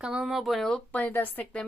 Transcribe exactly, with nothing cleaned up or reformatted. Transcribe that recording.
Kanalıma abone olup beni desteklemeyi